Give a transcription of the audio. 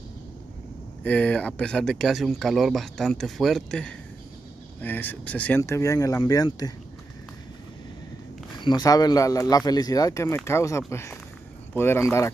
A pesar de que hace un calor bastante fuerte, se siente bien el ambiente. No saben la felicidad que me causa, pues, poder andar acá.